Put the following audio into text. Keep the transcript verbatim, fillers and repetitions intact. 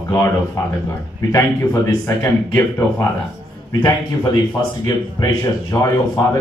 God, O Father God. We thank you for this second gift, O Father. We thank you for the first gift, precious joy, O Father.